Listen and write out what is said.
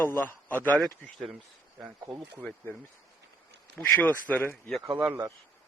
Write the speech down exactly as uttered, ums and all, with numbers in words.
Allah adalet güçlerimiz, yani kolluk kuvvetlerimiz bu şahısları yakalarlar.